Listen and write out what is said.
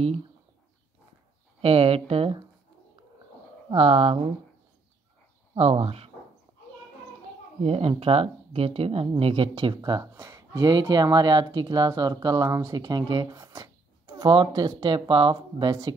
At all over. ये interrogative and negative का। यही थी हमारी आज की क्लास और कल हम सीखेंगे fourth step of basic.